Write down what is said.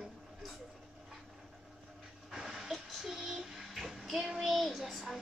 This is icky, gooey. Yes, I'm